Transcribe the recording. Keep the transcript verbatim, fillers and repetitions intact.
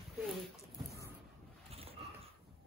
Quindi.